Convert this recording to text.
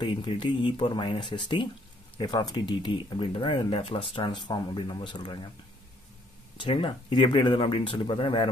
Infinity e power minus st f of t dt அப்படின்றத Laplace transform அப்படின்னு நம்ம சொல்கிறாங்க. சரிங்களா? இது எப்படி எழுதலாம் அப்படின்னு சொல்லி பார்த்தோன்னா வேறு.